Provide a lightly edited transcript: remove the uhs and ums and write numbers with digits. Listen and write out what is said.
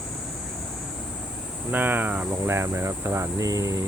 หน้าโรงแรมเลยครับสถานี